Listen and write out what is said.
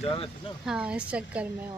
जा रहे थे ना। हाँ, इस चक्कर में।